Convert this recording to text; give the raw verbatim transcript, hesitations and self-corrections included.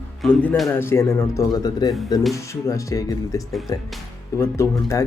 ಮುಂದಿನ ರಾಶಿಯನ್ನು ನೋಡ್ತಾ ಹೋಗೋದಾದರೆ ಧನುಸ್ಸು ರಾಶಿಯಾಗಿರಲಿದೆ ಸ್ನೇಹಿತರೆ. ಇವತ್ತು ಉಂಟಾಗಿ.